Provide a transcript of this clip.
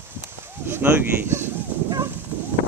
Snow geese.